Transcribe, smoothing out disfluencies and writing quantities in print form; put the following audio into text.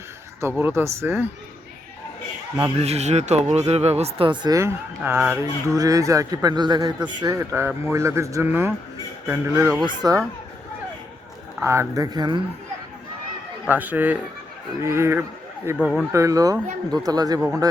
তবরত আছে, মাহফিল শেষে তবরতের ব্যবস্থা আছে। আর এই দূরে যে আরেকটি প্যান্ডেল দেখা যাইতেছে, এটা মহিলাদের জন্য প্যান্ডেলের ব্যবস্থা। আর দেখেন পাশে এই ভবনটা হইলো দোতলা যে ভবনটা।